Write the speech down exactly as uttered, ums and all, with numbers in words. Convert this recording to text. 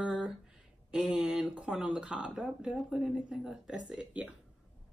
And corn on the cob. Did I, did I put anything else? That's it. Yeah.